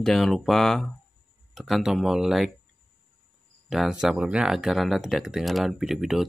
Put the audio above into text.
Jangan lupa tekan tombol like dan subscribe-nya agar Anda tidak ketinggalan video-video.